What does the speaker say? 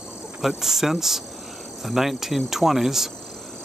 But since the 1920s,